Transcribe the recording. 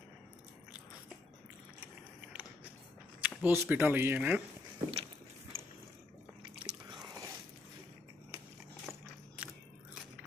बहुत स्पीडां लगी जाने।